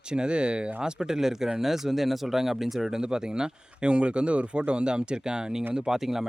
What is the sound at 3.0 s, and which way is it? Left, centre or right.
Speech, centre.